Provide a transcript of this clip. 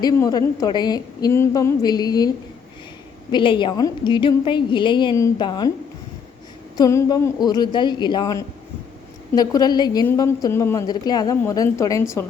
முரண் தொடை. இன்பம் விளையான் இடும்பை இலையென்பான் துன்பம் உறுதல் இலான். இந்த குறளில் இன்பம் துன்பம் வந்திருக்குல்லையா, அதான் முரண் தொடைன்னு சொல்கிறோம்.